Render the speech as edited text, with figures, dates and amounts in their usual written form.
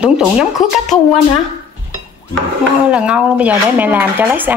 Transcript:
Tưởng tượng giống khứa cá thu anh hả? Ngon là ngon luôn, bây giờ để mẹ làm cho Lex ăn.